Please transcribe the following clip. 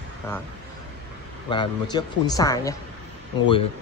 Đó. Và một chiếc full size nhé. Ngồi.